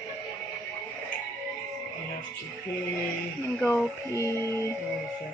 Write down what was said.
You have to pee. Go pee.